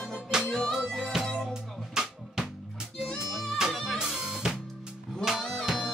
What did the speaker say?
Be your girl.